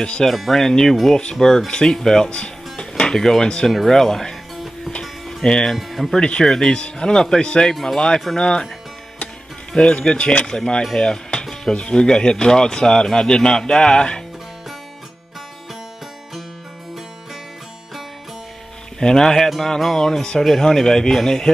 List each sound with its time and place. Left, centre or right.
0.5 s speech: centre
1.7 s speech: left
5.4 s speech: centre
5.8 s speech: centre
6.1 s speech: left
6.4 s speech: centre
6.7 s speech: left
9.7 s speech: left
18.9 s speech: centre